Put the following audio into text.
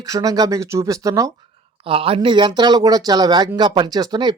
క్షుణ్ణంగా మీకు చూపిస్తున్నాం. అన్ని యంత్రాలు కూడా చాలా వేగంగా పనిచేస్తున్నాయి.